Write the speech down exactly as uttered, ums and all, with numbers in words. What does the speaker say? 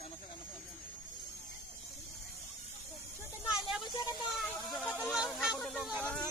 ช่วยกันหน่อยเร็วมาช่วยกันหน่อยคนเป็นลมค่ะคนเป็นลม